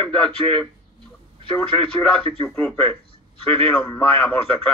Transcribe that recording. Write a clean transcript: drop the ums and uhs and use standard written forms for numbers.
Da će se učenici vratiti u klupe sredinom maja, možda krajem.